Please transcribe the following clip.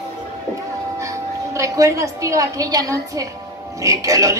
¿Recuerdas, tío, aquella noche? Ni que lo